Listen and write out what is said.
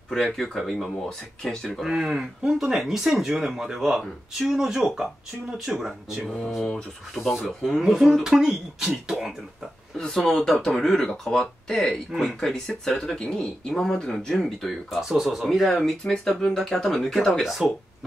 プロ野球界は今もう席巻してるから。うん、ほんとね、2010年までは中の上か中の中ぐらいのチームだったんですよ。おー、じゃあソフトバンクだ。もう本当に一気にドーンってなった。その多分ルールが変わって、こう一回リセットされた時に、今までの準備というか、そうそうそう、未来を見つめてた分だけ頭抜けたわけだ。そう。